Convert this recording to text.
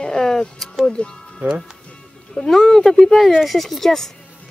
Aude. Hein? Non, non, t'appuies pas, il y a la chaise qui casse.